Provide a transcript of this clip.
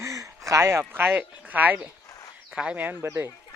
ขายครับ ขายแม่มันเบิดเลย